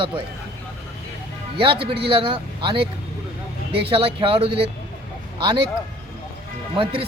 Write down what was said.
जातो आहे. याच बीड जिल्ह्यानं अनेक देशाला खेळाडू दिलेत, अनेक मंत्री.